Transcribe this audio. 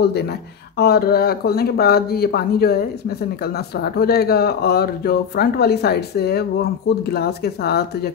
देना है। और खोलने के बाद जी ये पानी जो है इसमें से निकलना स्टार्ट हो जाएगा। और जो फ्रंट वाली साइड से है वो हम खुद गिलास के साथ या।